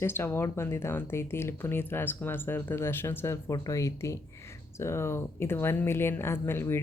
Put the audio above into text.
ಎಷ್ಟು ಅವಾರ್ಡ್ ಬಂದಿದಾವ ಅಂತ ಐತಿ. ಇಲ್ಲಿ Puneeth Rajkumar sir, Darshan sir photo ಐತಿ. ಸೊ ಇದು 1 ಮಿಲಿಯನ್ ಆದ್ಮೇಲೆ.